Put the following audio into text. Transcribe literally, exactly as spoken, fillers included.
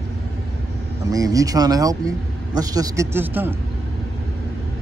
I mean, if you're trying to help me, let's just get this done.